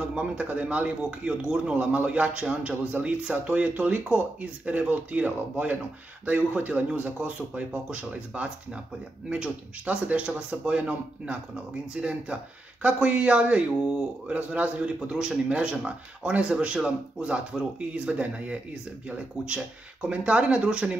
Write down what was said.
Momenta kada je Mali Vuk i odgurnula malo jače Anđelu za lica, to je toliko izrevoltiralo Bojanu da je uhvatila nju za kosu pa je pokušala izbaciti napolje. Međutim, šta se dešava sa Bojanom nakon ovog incidenta? Kako je javljaju raznorazni ljudi po društvenim mrežama, ona je završila u zatvoru i izvedena je iz Bijele kuće. Komentari na društvenim